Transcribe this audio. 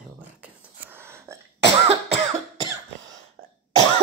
وبركاته.